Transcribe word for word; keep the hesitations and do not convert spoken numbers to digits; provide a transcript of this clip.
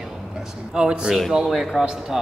Oh, it's really? Seamed all the way across the top.